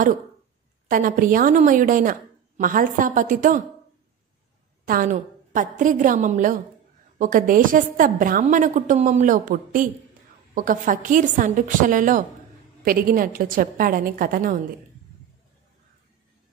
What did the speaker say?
తన ప్రియానుమయుడైన మహల్సాపతితో తాను పత్రి గ్రామంలో ఒక దేశస్థ బ్రాహ్మణ కుటుంబంలో పుట్టి ఒక ఫకీర్ సంరక్షణలో పెరిగినట్లు చెప్పాడని కథనం ఉంది.